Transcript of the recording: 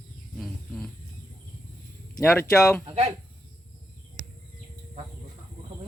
Nyari chong. Uncle.